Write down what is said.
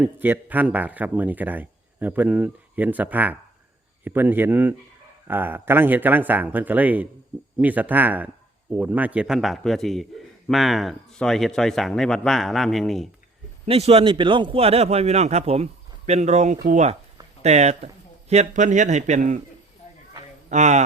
7,000 บาทครับมื้อนี้ก็ได้เพิ่นเห็นสภาพ เพิ่นเห็น กำลังเฮ็ดกำลังสร้างเพิ่นก็เลย มีศรัทธาโอนมา7,000 บาท เพื่อที่มาซอยเฮ็ดซอยสร้างในวัดว่าอารามแห่งนี้ ในส่วนนี้เป็นโรงครัวเด้อพ่อแม่พี่น้องครับผมเป็นโรงครัว แต่ เพิ่นเฮ็ดให้เป็น